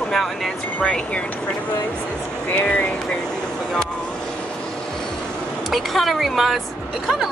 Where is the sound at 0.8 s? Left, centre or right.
Centre.